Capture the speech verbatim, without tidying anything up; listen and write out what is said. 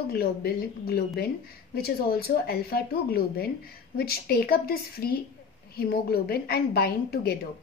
Globin, globin, which is also alpha two globin, which take up this free hemoglobin and bind together.